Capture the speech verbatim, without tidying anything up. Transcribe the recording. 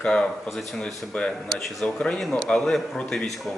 Яка позиціонує себе наче за Україну, але проти військових.